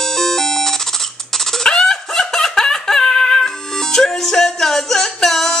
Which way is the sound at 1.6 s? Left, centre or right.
Centre.